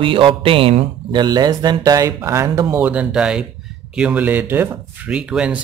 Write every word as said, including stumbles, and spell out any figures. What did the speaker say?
We obtain the less than type and the more than type cumulative frequency.